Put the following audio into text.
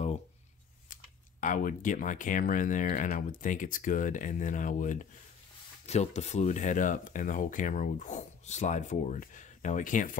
I would get my camera in there and I would think it's good, and then I would tilt the fluid head up and the whole camera would slide forward. Now it can't